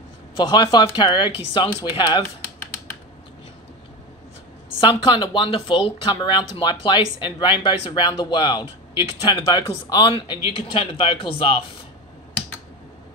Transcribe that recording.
For High Five Karaoke songs, we have Some Kind of Wonderful, Come Around to My Place, and Rainbows Around the World. You can turn the vocals on and you can turn the vocals off.